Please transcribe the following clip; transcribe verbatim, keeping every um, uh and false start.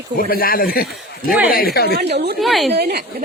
หมดปัญญาเลยเนี่ยเลี้ยงไม่ได้แล้ว เดี๋ยวรุดเลยเนี่ย